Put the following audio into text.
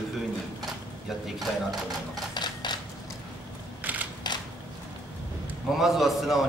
ふうにやっていきたいなと思います。まずは素直